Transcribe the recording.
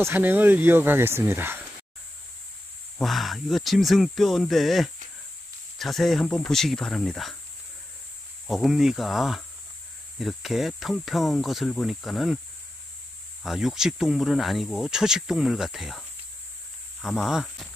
산행을 이어가겠습니다. 와, 이거 짐승뼈인데 자세히 한번 보시기 바랍니다. 어금니가 이렇게 평평한 것을 보니까는 육식동물은 아니고 초식동물 같아요. 아마.